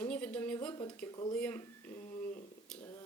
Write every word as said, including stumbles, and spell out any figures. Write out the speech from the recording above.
Мені відомі випадки, коли м, е,